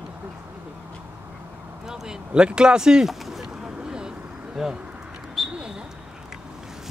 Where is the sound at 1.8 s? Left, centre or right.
Centre.